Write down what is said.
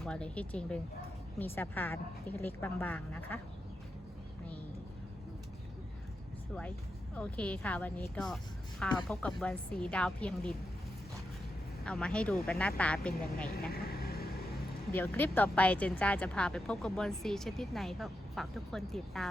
มาเลยที่จริงเป็น มีสะพานเล็กๆบางๆนะคะ นี่ สวย โอเคค่ะ วันนี้ก็พาพบกับบอนสีดาวเพียงดิน เอามาให้ดูกันหน้าตาเป็นยังไงนะคะ เดี๋ยวคลิปต่อไปเจนจ้าจะพาไปพบกับบอนสีชนิดไหนก็ฝากทุกคนติดตาม